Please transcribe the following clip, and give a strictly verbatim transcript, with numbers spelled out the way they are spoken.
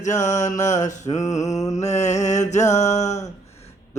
জানা শুনে যা।